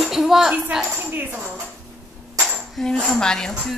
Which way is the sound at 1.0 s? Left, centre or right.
Right.